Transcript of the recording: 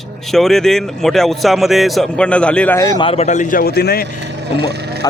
शौर्य दिन मोठ्या उत्साहामध्ये संपन्न झालेला आहे महार बटालियनच्या वतीने.